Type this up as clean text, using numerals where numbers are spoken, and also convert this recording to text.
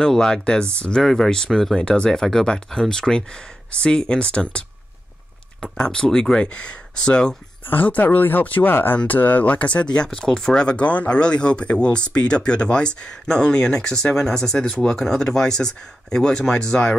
No lag, there's very, very smooth when it does it. If I go back to the home screen, see, instant. Absolutely great. So I hope that really helped you out, and like I said, the app is called ForeverGone. I really hope it will speed up your device, not only your Nexus 7, as I said, this will work on other devices. It worked on my Desire.